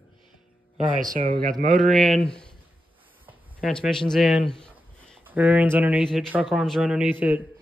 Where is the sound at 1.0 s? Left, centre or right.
Right.